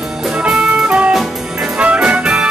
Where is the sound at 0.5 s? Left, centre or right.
Centre.